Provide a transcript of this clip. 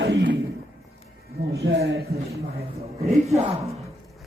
Może coś mają do ukrycia?